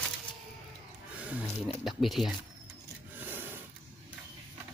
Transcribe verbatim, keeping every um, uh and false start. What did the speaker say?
Này thì lại đặc biệt hiền.